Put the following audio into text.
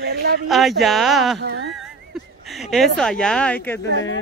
Allá. Eso allá hay que tener.